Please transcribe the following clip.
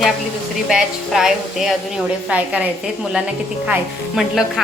आपली दुसरी batch fry होते. अजून एवढे फ्राय करायचे आहेत. मुलांना किती खाय म्हटलं खा.